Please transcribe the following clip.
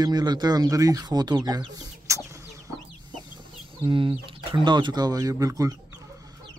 मुझे लगता है अंदर ही फौत हो गया है। ठंडा हो चुका हुआ है ये बिल्कुल।